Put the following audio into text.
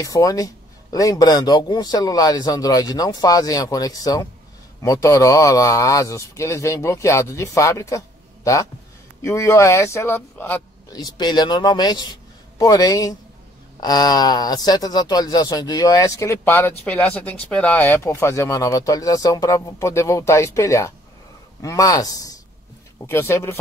iPhone. Lembrando, alguns celulares Android não fazem a conexão, Motorola, Asus, porque eles vêm bloqueados de fábrica, tá? E o iOS ela espelha normalmente, porém, há certas atualizações do iOS que ele para de espelhar, você tem que esperar a Apple fazer uma nova atualização para poder voltar a espelhar. Mas o que eu sempre